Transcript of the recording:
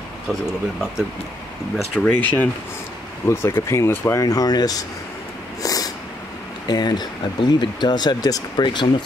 Tells you a little bit about the restoration. Looks like a paintless wiring harness. And I believe it does have disc brakes on the